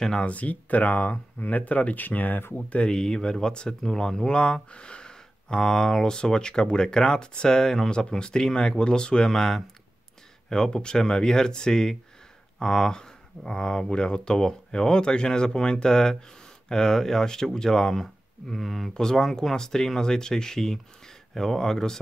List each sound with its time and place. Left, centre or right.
0.0 s speech: centre
0.3 s speech: left
2.5 s speech: left